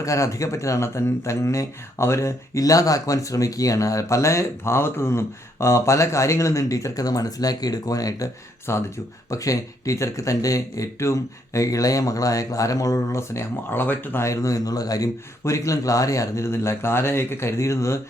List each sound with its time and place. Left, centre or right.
0.0 s speech: left
8.7 s speech: left
13.8 s speech: left
14.3 s speech: left